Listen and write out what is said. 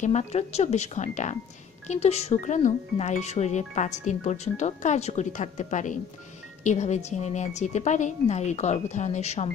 মাত্র 24 ঘন্টা, কিন্তু শুক্রাণু নারীর শরীরে 5 দিন পর্যন্ত কার্যকরী থাকতে পারে। এভাবে জেনে নেওয়া যেতে পারে নারীর গর্ভধারণের।